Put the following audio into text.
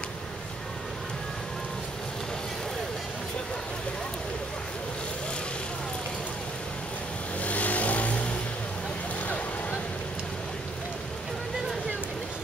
(no speech)